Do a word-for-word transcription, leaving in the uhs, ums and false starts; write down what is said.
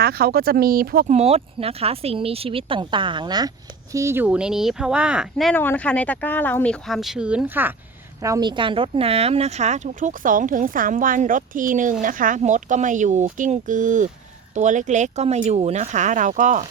เขาก็จะมีพวกมดนะคะ สิ่งมีชีวิตต่างๆนะ ที่อยู่ในนี้เพราะว่าแน่นอนค่ะในตะกร้าเรามีความชื้นค่ะ เรามีการรดน้ำนะคะ ทุกๆ สองถึงสาม วันรดทีหนึ่งนะคะ มดก็มาอยู่กิ้งกือ ตัวเล็กๆก็มาอยู่นะคะ เราก็